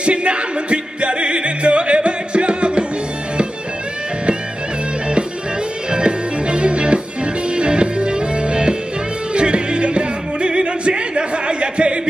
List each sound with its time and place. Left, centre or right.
0.0 s music: right
5.9 s music: right